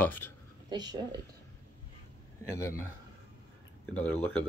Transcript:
Puffed. They should. And then another look at